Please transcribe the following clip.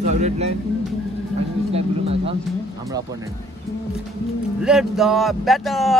Red line अनि sky ब्लूमा छ हाम्रो opponent. Let the battle.